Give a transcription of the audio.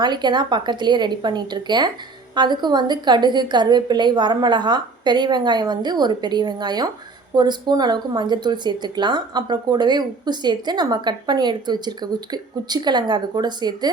தாளிக்க தான் பக்கத்துலேயே ரெடி பண்ணிகிட்ருக்கேன். அதுக்கு வந்து கடுகு, கருவேப்பிலை, வரமிளகா, பெரிய வெங்காயம் வந்து ஒரு பெரிய வெங்காயம், ஒரு ஸ்பூன் அளவுக்கு மஞ்சத்தூள் சேர்த்துக்கலாம். அப்புறம் கூடவே உப்பு சேர்த்து நம்ம கட் பண்ணி எடுத்து வச்சுருக்க குச்சிக்கிழங்கு அது கூட சேர்த்து.